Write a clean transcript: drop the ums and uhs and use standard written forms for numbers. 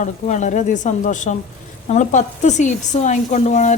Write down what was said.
അവൾക്ക് വളരെയധികം സന്തോഷം. നമ്മൾ 10 സീഡ്സ് വാങ്ങിക്കൊണ്ട് പോകണ.